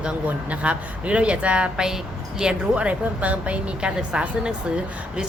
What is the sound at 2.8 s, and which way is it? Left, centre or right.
A woman's voice, right.